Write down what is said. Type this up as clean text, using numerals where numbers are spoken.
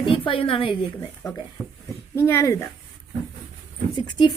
35 എന്നാണ് എഴുതിയേക്കുന്നത്. ഓക്കെ, ഇനി ഞാൻ എഴുതാം. 64.